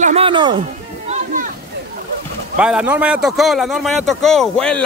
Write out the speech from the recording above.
Las manos. Vaya, la Norma ya tocó, la Norma ya tocó. Huela.